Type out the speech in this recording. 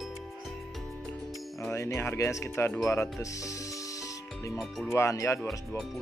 Ini harganya sekitar 250-an ya, 220.